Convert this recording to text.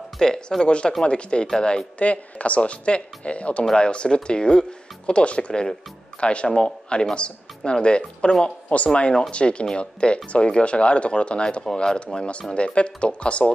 って、それでご自宅まで来ていただいて火葬してお弔いをするっていうことをしてくれる会社もあります。なのでこれもお住まいの地域によってそういう業者があるところとないところがあると思いますので、ペット火葬。